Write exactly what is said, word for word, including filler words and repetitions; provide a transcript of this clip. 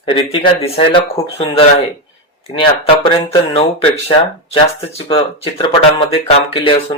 रितिका दिसायला खूप सुंदर आहे. तिने आतापर्यंत नऊ पेक्षा जास्त चित्रपटांमध्ये काम केले असून.